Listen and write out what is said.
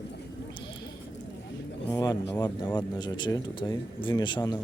No ładne, ładne, ładne rzeczy tutaj wymieszane.